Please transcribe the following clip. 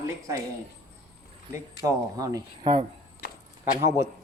เหล็กใส่ เหล็กต่อเฮานี่ ครับ คันเฮาบ่